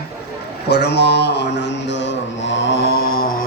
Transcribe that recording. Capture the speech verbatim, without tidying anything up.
Paramananda.